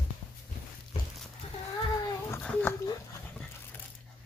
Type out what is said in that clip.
Hi, cutie.